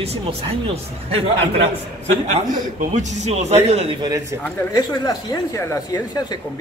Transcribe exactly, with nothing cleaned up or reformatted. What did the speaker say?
Muchísimos años atrás. Sí, ándale. Con muchísimos años de diferencia. Ándale. Eso es la ciencia. La ciencia se convierte.